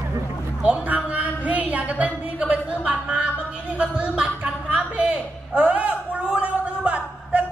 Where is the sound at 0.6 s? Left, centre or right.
Right.